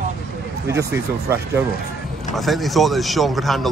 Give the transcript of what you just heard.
We just need some fresh donuts. I think they thought that Sean could handle